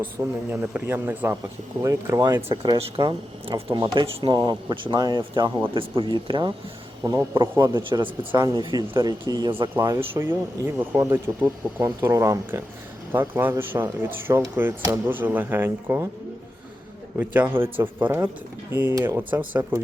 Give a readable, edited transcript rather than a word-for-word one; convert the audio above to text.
Усунення неприємних запахів. Коли відкривається кришка, автоматично починає втягуватись повітря. Воно проходить через спеціальний фільтр, який є за клавішою, і виходить отут по контуру рамки. Та клавіша відщолкується дуже легенько, витягується вперед, і оце все повітря.